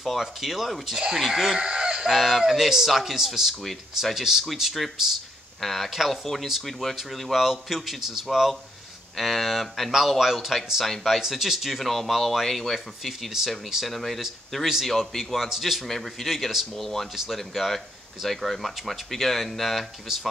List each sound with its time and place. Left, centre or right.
0.0 s speech: centre
1.6 s fowl: right
2.1 s speech: centre